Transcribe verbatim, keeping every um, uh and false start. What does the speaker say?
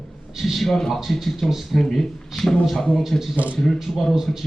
실시간 악취 측정 시스템 및 시료 자동 채취 장치를 추가로 설치.